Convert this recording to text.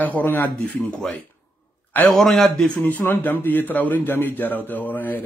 A ye hɔrɔnya défini kura ye. A ye hɔrɔnya défini, sinon n jamu tɛ ye Tarawele, n jamu ye Jara, o tɛ hɔrɔnya ye.